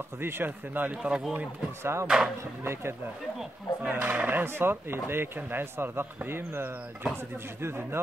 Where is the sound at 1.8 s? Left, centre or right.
Right.